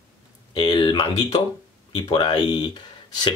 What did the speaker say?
El manguito y por ahí se